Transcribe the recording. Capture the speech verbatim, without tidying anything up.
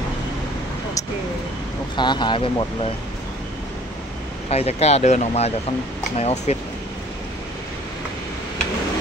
โอเค ลูกค้าหายไปหมดเลย ใครจะกล้าเดินออกมาจากข้างในออฟฟิศ